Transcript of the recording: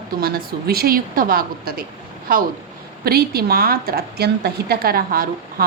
ಮತ್ತು ಮನಸ್ಸು ವಿಷಯುಕ್ತವಾಗುತ್ತದೆ. ಹೌದು, ಪ್ರೀತಿ ಮಾತ್ರ ಅತ್ಯಂತ ಹಿತಕರ.